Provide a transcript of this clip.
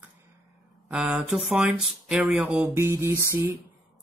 To find area of BDC,